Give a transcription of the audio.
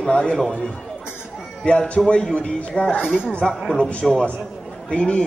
Na ye lo ni. Dial chuwe yu diidx ga xiniꞌ zaꞌcu lo pxoz. Te ini.